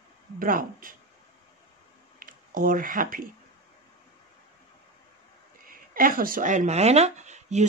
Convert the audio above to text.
Proud or happy. آخر سؤال معانا. You.